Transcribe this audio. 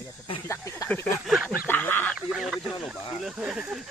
Tik tak tik tak tik tak. Ieu mah original loba.